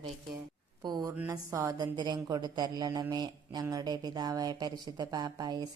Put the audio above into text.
പൂർണ്ണ സ്വാതന്ത്ര്യം കൊടുത്തരുളണമേ. ഞങ്ങളുടെ പിതാവായ പരിശുദ്ധ പാപ്പായെ.